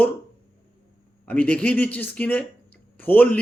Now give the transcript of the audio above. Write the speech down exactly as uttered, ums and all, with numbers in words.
আমি দেখিয়ে দিচ্ছি স্ক্রিনে, ফোর।